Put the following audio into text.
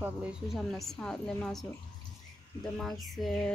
ꯀ꯭ꯋꯥꯛꯂꯩꯁꯨ ꯌꯥꯝꯅ ꯁꯥꯠꯂꯦ ꯃꯥꯁꯨ꯫ ꯑꯗꯣ ꯃꯥꯁꯦ꯫